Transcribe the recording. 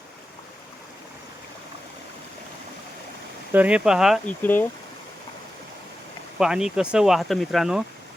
तर हे पहा, इकडे पाणी कसं वाहतं मित्रांनो.